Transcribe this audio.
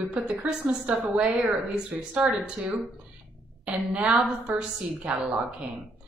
We put the Christmas stuff away, or at least we've started to, and now the first seed catalog came.